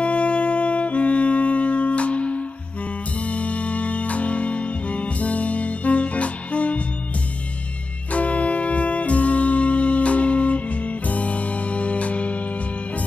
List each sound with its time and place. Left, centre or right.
0.0 s music: left
8.1 s music: left